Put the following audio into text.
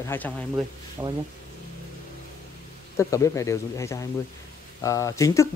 220 các bác nhé. Tất cả bếp này đều dùng điện 220. Chính thức.